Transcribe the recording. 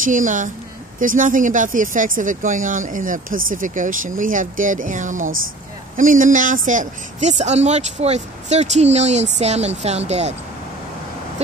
There's nothing about the effects of it going on in the Pacific Ocean. We have dead animals. Yeah. I mean, the mass, this on March 4th, 13 million salmon found dead.